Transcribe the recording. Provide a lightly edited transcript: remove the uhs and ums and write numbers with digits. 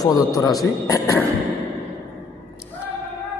প্রদত্ত রাশি।